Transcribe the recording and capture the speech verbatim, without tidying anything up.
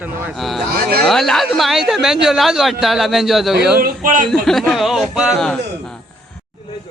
हा, लाज माहित आहे, बेंजो लाज वाटता बेंजो घेऊन. हा, हा.